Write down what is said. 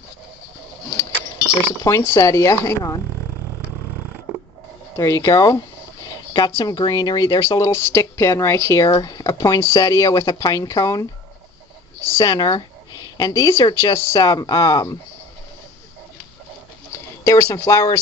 There's a poinsettia. Hang on. There you go. Got some greenery. There's a little stick pin right here. A poinsettia with a pine cone center. And these are just some, there were some flowers.